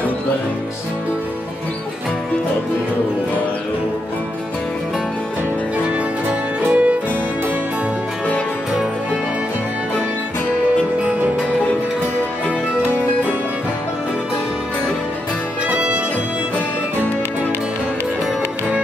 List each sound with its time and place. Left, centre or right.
6.7 s music: right
15.7 s music: right